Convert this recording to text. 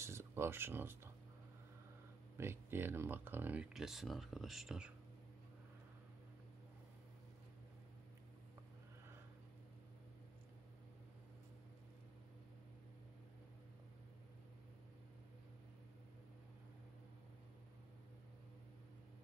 Siz karşınızda. Bekleyelim bakalım, yüklesin arkadaşlar.